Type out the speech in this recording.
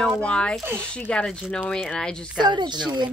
Know why? Because she got a Janome and I just got a Janome.